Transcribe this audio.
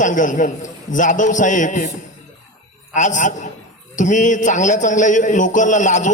सांगल, जाधव साहेब, आज तुम्ही चांगल्या चांगल्या लोकांना लाजवत.